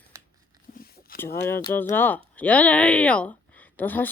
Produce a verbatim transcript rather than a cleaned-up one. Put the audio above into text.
자자자자, 야야야. 나 사실.